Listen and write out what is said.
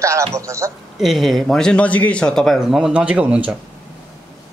टाढा पर्छ सर। ए, भनेपछि नजिकै छ, तपाईँहरू नजिकै हुनुहुन्छ।